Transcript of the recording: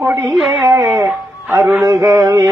கொடியே அருளுகவே.